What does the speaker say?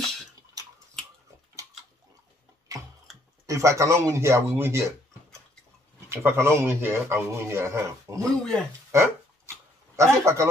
If I cannot win here, I will win here. If I cannot win here, I will win here. Huh? Win where? Eh? I think if I cannot.